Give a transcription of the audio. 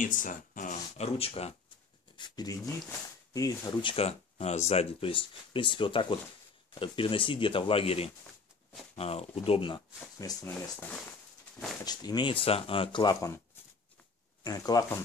Имеется ручка впереди и ручка сзади. То есть, в принципе, вот так вот переносить где-то в лагере удобно с места на место. Значит, имеется клапан. Клапан.